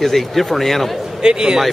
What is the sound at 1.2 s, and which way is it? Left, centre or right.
Speech, right.